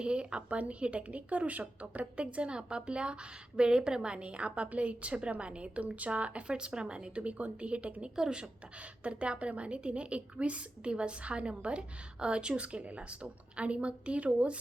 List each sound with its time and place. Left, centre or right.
0.0 s a woman's voice: right
8.1 s a woman's voice: centre
9.0 s a woman's voice: right